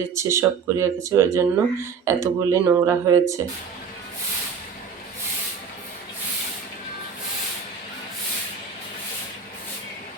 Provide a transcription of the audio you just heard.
দিচ্ছি, সব করে রেখেছি, ওই জন্য এতগুলি নোংরা হয়েছে।